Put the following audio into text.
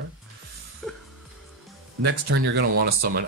Next turn, you're going to want to summon